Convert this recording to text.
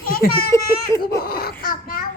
คือบอก ออกแล้ว